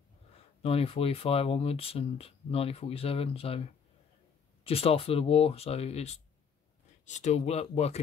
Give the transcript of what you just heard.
1945 onwards and 1947, so just after the war, so it's still working.